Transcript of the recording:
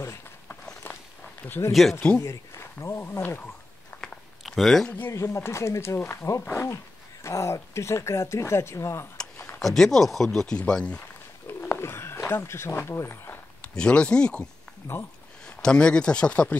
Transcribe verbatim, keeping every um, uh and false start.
To sú Kde, tu? Diery. No, na vrchu. Hej? Diery, že má tridsať metrov hĺbku a tridsať krát tridsať má... A kde bol vchod do tých baní? Tam, čo som vám povedal. V Železníku? No. Tam, jak je tá šachta pri